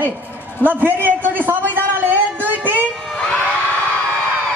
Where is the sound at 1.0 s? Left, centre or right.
Right.